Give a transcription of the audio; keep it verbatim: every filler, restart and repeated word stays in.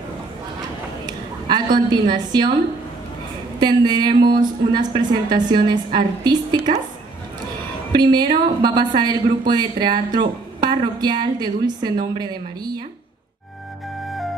A continuación, tendremos unas presentaciones artísticas. Primero va a pasar el grupo de teatro parroquial de Dulce Nombre de María.